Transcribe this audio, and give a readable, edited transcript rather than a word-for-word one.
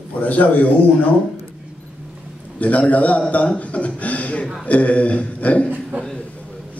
Por allá veo uno de larga data.